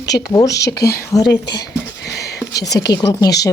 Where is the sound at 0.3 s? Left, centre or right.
Left.